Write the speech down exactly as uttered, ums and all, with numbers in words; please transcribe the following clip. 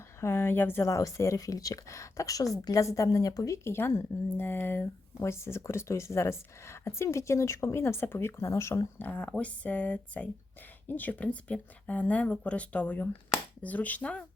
Я взяла ось цей рефільчик. Так що для затемнення повіки я ось користуюся зараз цим відтіночком і на все повіку наношу ось цей. Інші, в принципі, не використовую. Зручна.